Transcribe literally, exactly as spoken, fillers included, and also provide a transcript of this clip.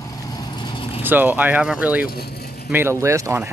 So I haven't really made a list on